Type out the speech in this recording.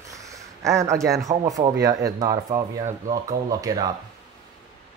And again, homophobia is not a phobia. Go look it up.